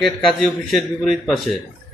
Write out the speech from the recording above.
কাজী অফিসের বিপরীত পাশে।